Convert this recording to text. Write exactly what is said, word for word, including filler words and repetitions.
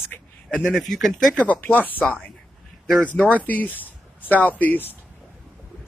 And then if you can think of a plus sign, there's northeast, southeast,